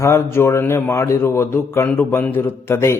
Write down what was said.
ಜೋಡಣೆ ಮಾಡಿರುವುದು ಕಂಡು ಬಂದಿರುತ್ತದೆ.